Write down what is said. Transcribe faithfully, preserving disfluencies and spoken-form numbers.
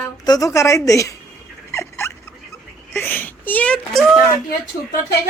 તો તું કરાવી જ દઈ. એ તું ટાંટિયો છૂટો થઈ.